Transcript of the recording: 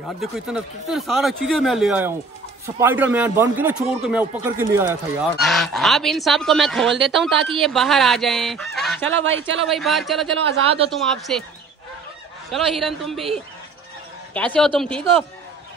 यार देखो इतना कितने सारा चीजें मैं ले आया हूँ। स्पाइडरमैन बन के ना चोर को मैं पकड़ के ले आया था यार। अब इन सब को मैं खोल देता हूँ ताकि ये बाहर आ जाएं। चलो भाई, चलो भाई बाहर चलो, चलो आजाद हो तुम आपसे। चलो हिरन तुम भी, कैसे हो तुम, ठीक हो?